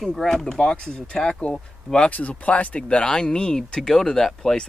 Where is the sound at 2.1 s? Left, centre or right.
Left.